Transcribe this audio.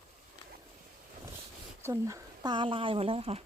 จนตาลายหมดแล้วค่ะ